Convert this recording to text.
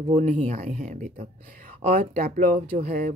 वो नहीं आए हैं अभी तक। और टेपलॉफ जो है।